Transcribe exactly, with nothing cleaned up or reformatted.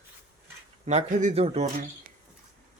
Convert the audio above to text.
નાખી દીધો ઢોરને.